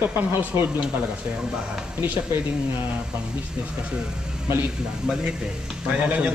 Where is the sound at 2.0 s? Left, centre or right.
Right.